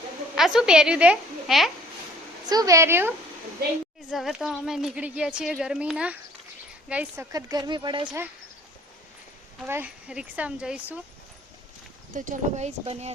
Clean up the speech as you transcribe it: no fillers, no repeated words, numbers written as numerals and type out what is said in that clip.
આ શું પહેર્યું તે? હે, શું પહેર્યું? હવે તો અમે નીકળી ગયા છીએ ગરમીના. ગાઈસ, સખત ગરમી પડે છે. હવે રિક્ષામાં જઈશું. તો ચલો ગાઈસ, બન્યા.